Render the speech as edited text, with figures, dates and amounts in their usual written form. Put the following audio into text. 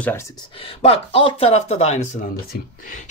Çözersiniz. Bak alt tarafta da aynısını anlatayım.